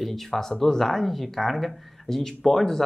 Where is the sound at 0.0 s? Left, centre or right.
Centre.